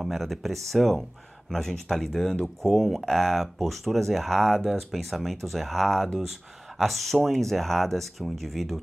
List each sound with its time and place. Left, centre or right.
0.0 s speech: centre